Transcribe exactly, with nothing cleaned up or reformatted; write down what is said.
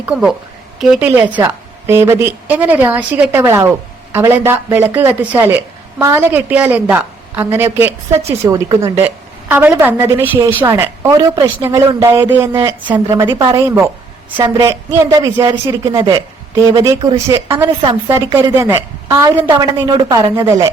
ക്കുമ്പോ കേട്ടില്ലേ അച്ഛ, രേവതി എങ്ങനെ രാശി കെട്ടവളാവും? അവളെന്താ വിളക്ക് കത്തിച്ചാല് മാല കെട്ടിയാലെന്താ? അങ്ങനെയൊക്കെ സച്ചി ചോദിക്കുന്നുണ്ട്. അവൾ വന്നതിന് ശേഷമാണ് ഓരോ പ്രശ്നങ്ങളും ഉണ്ടായത് എന്ന് ചന്ദ്രമതി പറയുമ്പോ, ചന്ദ്ര, നീ എന്താ വിചാരിച്ചിരിക്കുന്നത്? രേവതിയെക്കുറിച്ച് അങ്ങനെ സംസാരിക്കരുതെന്ന് ആയിരം തവണ നിന്നോട് പറഞ്ഞതല്ലേ?